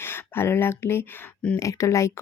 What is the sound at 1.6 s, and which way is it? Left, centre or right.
Speech, left.